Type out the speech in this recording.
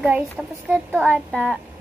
Guys, tapos na to ata.